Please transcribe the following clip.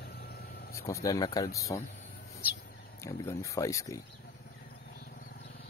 Se considera minha cara de sono. É brigando de faísca aí.